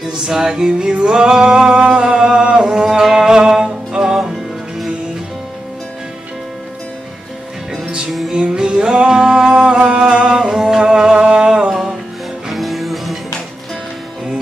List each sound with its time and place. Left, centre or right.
0.2 s music: centre
2.9 s music: centre
8.3 s music: right
11.7 s music: centre